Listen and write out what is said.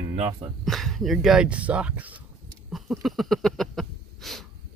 Nothing. Your guide sucks.